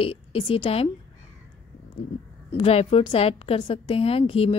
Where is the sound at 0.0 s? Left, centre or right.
Left.